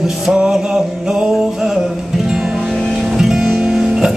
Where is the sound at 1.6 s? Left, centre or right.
Centre.